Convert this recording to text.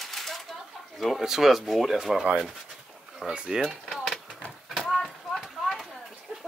So, jetzt tun wir das Brot erstmal rein. Kann man das sehen?